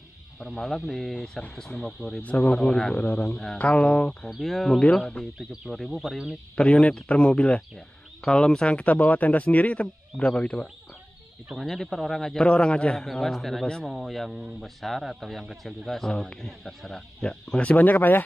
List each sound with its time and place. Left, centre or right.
0.4 s speech: centre
2.2 s speech: left
2.5 s speech: centre
3.0 s speech: left
4.3 s speech: centre
5.7 s speech: centre
6.5 s speech: centre
11.5 s speech: centre; by 18.2 s left